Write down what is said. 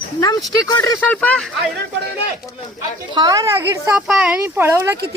ನಮ್ ಸ್ಟಿಕ್ ಕೊಡ್ರಿ ಸ್ವಲ್ಪ. फार रागीट साप आहे आणि पळवला किती.